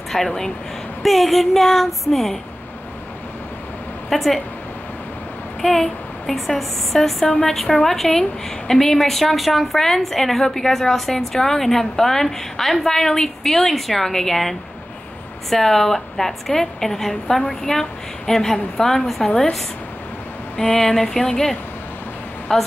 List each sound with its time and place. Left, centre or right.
0.1 s a woman's voice: centre
4.1 s a woman's voice: centre
5.6 s speech: centre
7.2 s a woman's voice: centre
7.5 s a woman's voice: centre
20.5 s a woman's voice: centre